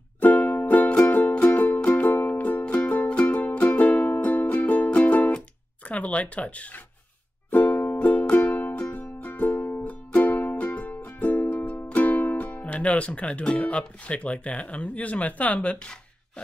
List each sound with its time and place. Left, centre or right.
0.2 s music: left
5.9 s speech: left
7.5 s music: left